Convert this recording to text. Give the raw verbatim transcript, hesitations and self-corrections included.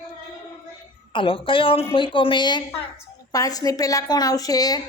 હાલો, કયો અંક મૂક્યો મેં? પાંચની પહેલાં કોણ આવશે?